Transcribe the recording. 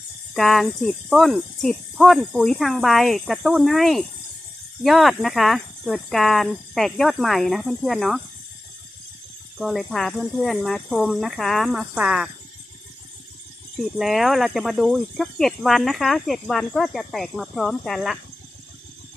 การฉีดพ่นปุ๋ยทางใบกระตุ้นให้ ยอดนะคะ เกิดการแตกยอดใหม่นะเพื่อนๆเนาะ ก็เลยพาเพื่อนๆมาชมนะคะ มาฝาก ฉีดแล้วเราจะมาดูอีกสัก7 วันนะคะ7 วันก็จะแตกมาพร้อมกันละ